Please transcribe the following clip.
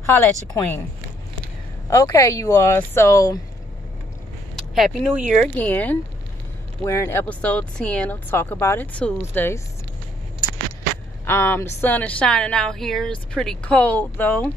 Holla at your queen. Okay, you all. So, Happy New Year again. We're in episode 10 of Talk About It Tuesdays. The sun is shining out here. It's pretty cold, though.